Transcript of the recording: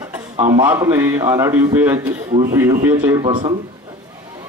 ఆ మాటని ఆనాడు యూపీఏ చైర్పర్సన్.